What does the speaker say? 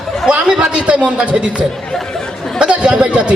ও আমি পাতিস তাই মন কাছে দিচ্ছে। আমি বাইচাচ্ছি।